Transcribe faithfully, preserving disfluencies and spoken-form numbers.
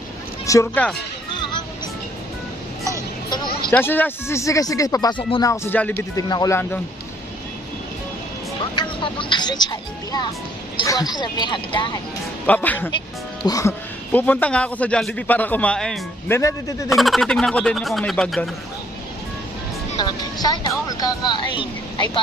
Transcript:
Sure ka? Ay, tulong. Sige, sige, sige, sige, sige, papasok muna ako sa Jollibee, titignan ko lang doon. Huwag kang pupunta sa Jollibee ha. Hindi ko alam sa may hagdan. Papa, pupunta nga ako sa Jollibee para kumain. Hindi, hindi, titingnan, titingnan ko din yung kung may bag doon. Sana all kakain. Ay,